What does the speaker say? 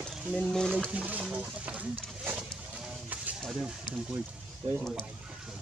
មានមេលេខ អត់ទេខ្ញុំអង្គុយ។